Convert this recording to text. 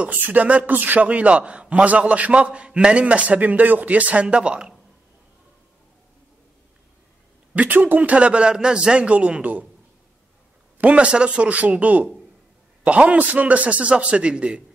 Südəmər qız uşağı ilə mazaqlaşmaq mənim məzhəbimdə yox deyə səndə var. Bütün qum tələbələrinə zəng olundu. Bu məsələ soruşuldu və hamısının da səsi zaps edildi.